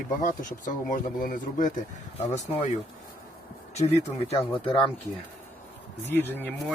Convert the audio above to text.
Багато, щоб цього можна було не зробити, а весною чи літом витягувати рамки. З'їджені.